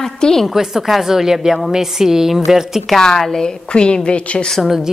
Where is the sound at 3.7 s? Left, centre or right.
Left.